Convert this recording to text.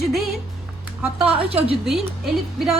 Değil. Hatta hiç acı değil. Elif biraz